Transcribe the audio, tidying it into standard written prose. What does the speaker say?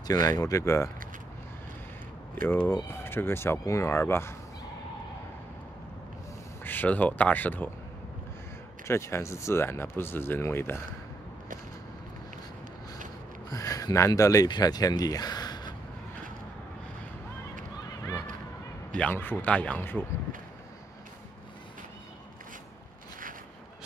竟然有这个小公园吧，石头，大石头，这全是自然的，不是人为的。难得那片天地啊！杨树，大杨树。